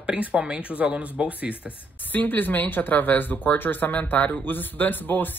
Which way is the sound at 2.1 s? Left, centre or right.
Left.